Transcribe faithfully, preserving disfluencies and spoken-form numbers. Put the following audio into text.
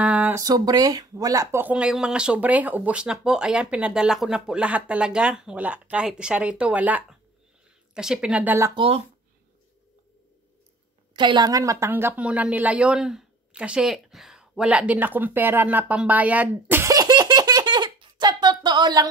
Uh, sobre, wala po ako ngayong mga sobre, ubos na po. Ayan, pinadala ko na po lahat talaga. Wala, kahit isa rito, wala. Kasi pinadala ko. Kailangan matanggap muna nila yon. Kasi wala din akong pera na pambayad. Sa totoo lang.